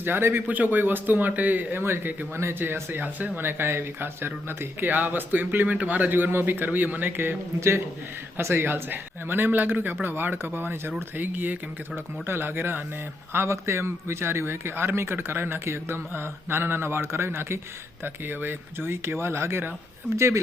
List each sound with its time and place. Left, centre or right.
0.0 s speech: right
0.4 s speech: right
8.4 s a man's voice: right
8.6 s speech: right
13.3 s a man's voice: right